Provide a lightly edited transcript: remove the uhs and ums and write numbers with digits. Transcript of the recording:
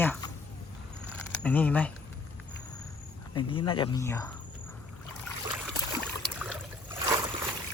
ในนี้มีไหม ในนี้น่าจะมีเหรอ